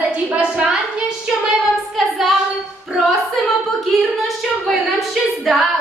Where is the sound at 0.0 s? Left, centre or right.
Right.